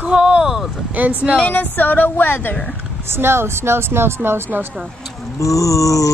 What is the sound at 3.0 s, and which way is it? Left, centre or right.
Speech, right.